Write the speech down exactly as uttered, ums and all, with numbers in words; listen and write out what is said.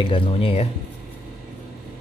Oreganonya ya.